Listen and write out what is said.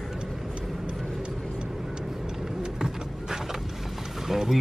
Man, we